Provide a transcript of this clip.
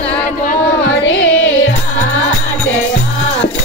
મોડી.